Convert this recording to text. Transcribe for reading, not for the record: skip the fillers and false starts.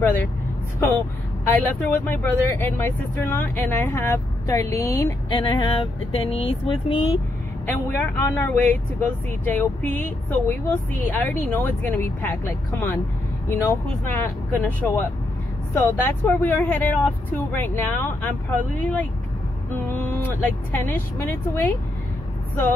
Brother. So I left her with my brother and my sister-in-law, and I have Darlene and I have Denise with me, and we are on our way to go see JOP. So we will see. I already know it's gonna be packed. Like, come on, you know who's not gonna show up. So that's where we are headed off to right now. I'm probably like 10-ish minutes away. So.